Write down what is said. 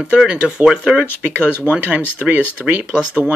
Third into 4 thirds because 1 times 3 is 3 plus the 1